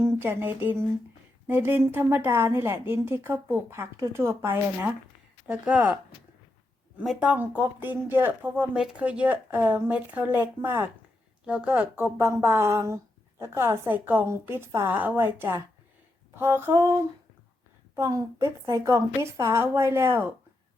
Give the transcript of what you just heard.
จะในดินธรรมดานี่แหละ ดินที่เขาปลูกผักทั่วๆไปอะนะ แล้วก็ ไม่ต้องกบดินเยอะ เพราะว่าเม็ดเขาเยอะเม็ดเขาเล็กมาก แล้วก็กบบางๆ แล้วก็ใส่กล่องปิดฝาเอาไว้จ้ะ พอเขา ปองปิดใส่กล่องปิดฝาเอาไว้แล้ว